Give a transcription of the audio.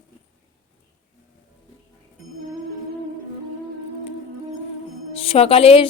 সকালের।